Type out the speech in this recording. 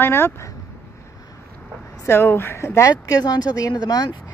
Line up. So that goes on till the end of the month.